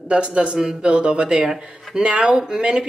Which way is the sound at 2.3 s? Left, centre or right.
Right.